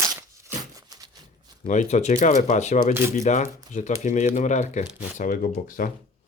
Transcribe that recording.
No i co ciekawe, patrz, chyba będzie bida, że trafimy jedną rarkę na całego boksa.